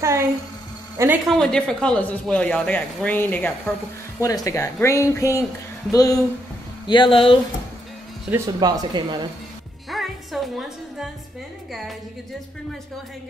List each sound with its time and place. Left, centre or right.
0.0 s a sound: centre
0.9 s a man's voice: centre; by 7.3 s left
8.5 s speech: centre
9.8 s music: centre